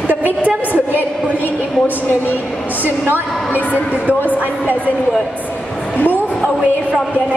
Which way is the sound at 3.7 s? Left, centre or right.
Right.